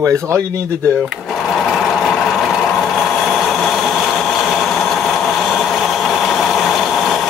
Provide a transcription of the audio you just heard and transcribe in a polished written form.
Anyways, all you need to do